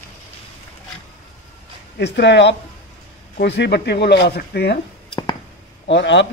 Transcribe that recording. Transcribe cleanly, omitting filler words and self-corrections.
इस तरह आप कोई सी बट्टी को लगा सकते हैं और आप।